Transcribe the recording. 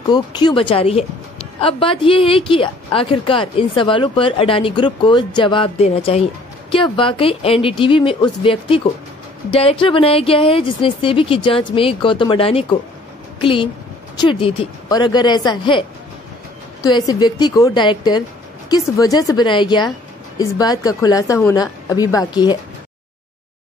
को क्यों बचा रही है? अब बात यह है कि आखिरकार इन सवालों पर अडानी ग्रुप को जवाब देना चाहिए। क्या वाकई एनडीटीवी में उस व्यक्ति को डायरेक्टर बनाया गया है जिसने सेबी की जांच में गौतम अडानी को क्लीन चिट दी थी? और अगर ऐसा है तो ऐसे व्यक्ति को डायरेक्टर किस वजह से बनाया गया, इस बात का खुलासा होना अभी बाकी है।